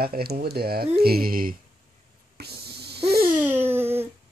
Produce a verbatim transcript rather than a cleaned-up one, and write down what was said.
Cái này không vứt được.